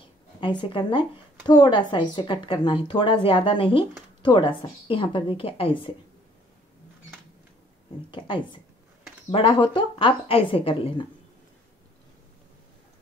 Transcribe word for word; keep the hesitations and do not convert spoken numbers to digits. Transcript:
ऐसे करना है, थोड़ा सा इसे कट करना है, थोड़ा ज़्यादा नहीं, थोड़ा सा। यहाँ पर देखिए ऐसे, देखिए ऐसे, बड़ा हो तो आप ऐसे कर लेना।